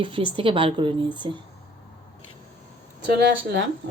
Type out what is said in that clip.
Fridge থেকে বার করে নিয়েছি। চলে আসলাম।